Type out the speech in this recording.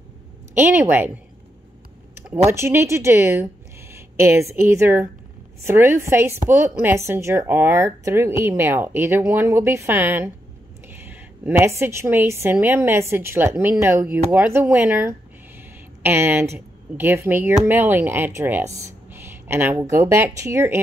Anyway, what you need to do is either through Facebook Messenger or through email. Either one will be fine. Message me, send me a message, let me know you are the winner, and give me your mailing address. And I will go back to your